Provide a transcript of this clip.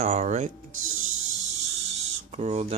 Alright, scroll down.